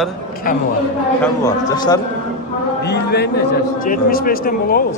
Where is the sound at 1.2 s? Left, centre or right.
Centre.